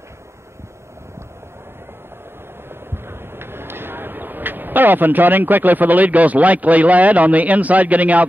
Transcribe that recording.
They're off and trotting quickly for the lead goes Likely Lad on the inside, getting out.